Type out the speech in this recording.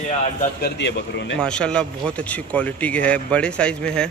ये 8 दांत कर दिए बकरों ने। माशाल्लाह बहुत अच्छी क्वालिटी के है, बड़े साइज़ में है।